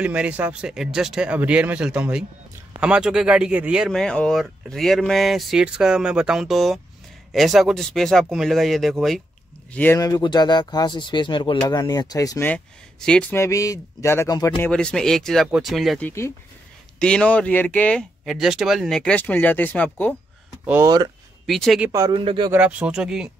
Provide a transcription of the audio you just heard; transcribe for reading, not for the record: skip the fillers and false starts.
मेरे हिसाब से एडजस्ट है। अब रियर में चलता हूँ भाई। हम आ चुके हैं गाड़ी के रियर में, और रियर में सीट्स का मैं बताऊँ तो ऐसा कुछ स्पेस आपको मिलेगा। ये देखो भाई, रियर में भी कुछ ज़्यादा खास स्पेस मेरे को लगा नहीं अच्छा। इसमें सीट्स में भी ज़्यादा कंफर्ट नहीं है, पर इसमें एक चीज़ आपको अच्छी मिल जाती है कि तीनों रियर के एडजस्टेबल नेकरेस्ट मिल जाते हैं इसमें आपको। और पीछे की पावर विंडो की अगर आप सोचो कि